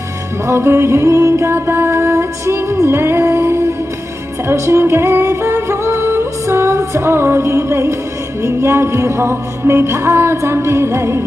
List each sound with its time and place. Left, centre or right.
0.5 s music: right